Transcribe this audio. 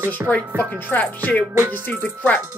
A straight fucking trap shit where you see the crack.